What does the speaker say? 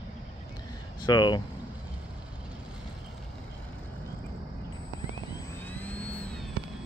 So.